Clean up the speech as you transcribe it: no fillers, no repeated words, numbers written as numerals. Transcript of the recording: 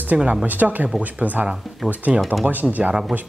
로스팅을 한번 시작해보고 싶은 사람, 로스팅이 어떤 것인지 알아보고 싶은